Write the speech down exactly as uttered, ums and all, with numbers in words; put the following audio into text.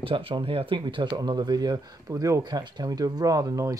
Touch on here, I think we touched on another video, but with the oil catch can we do a rather nice